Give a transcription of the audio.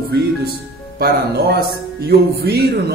Ouvidos para nós e ouvir o